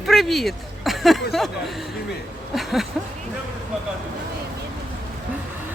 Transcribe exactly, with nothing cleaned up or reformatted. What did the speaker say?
Привіт!